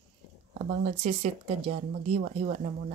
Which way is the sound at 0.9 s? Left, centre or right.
Centre.